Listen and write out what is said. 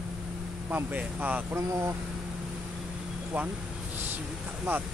マンベイ、これもまあ。